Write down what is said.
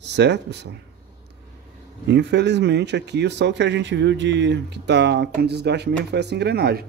Certo, pessoal? Infelizmente aqui só o que a gente viu de que tá com desgaste mesmo foi essa engrenagem.